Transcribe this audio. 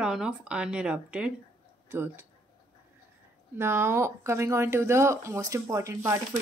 Crown of unerupted tooth. Now coming on to the most important part of